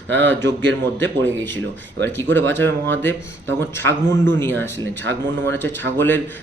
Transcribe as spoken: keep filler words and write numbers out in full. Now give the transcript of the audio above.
যজ্ঞের মধ্যে পড়ে গিয়েছিল। এবার কী করে বাঁচাবে মহাদেব? তখন ছাগমুন্ডু নিয়ে আসলেন। ছাগমুন্ডু মানে হচ্ছে ছাগলের।